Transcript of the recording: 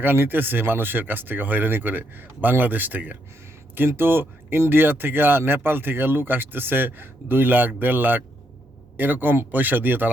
নিতেছে মানুষের কাছ থেকে হয়রানি করে বাংলাদেশ থেকে। কিন্তু ইন্ডিয়া থেকে, নেপাল থেকে লোক আসতেছে 2 লাখ, 1.5 লাখ এরকম পয়সা দিয়ে তারা।